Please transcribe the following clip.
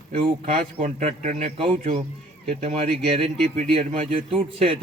એવું ખાસ કોન્ટ્રાક્ટરને કહું છું કે તમારી ગેરંટી પીરિયડમાં જો તૂટશે.